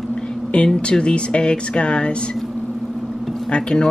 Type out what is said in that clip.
Into these eggs, guys. I can